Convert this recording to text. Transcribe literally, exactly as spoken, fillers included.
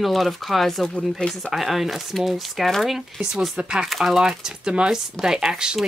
A lot of Kizer wooden pieces. I own a small scattering. This was the pack I liked the most. They actually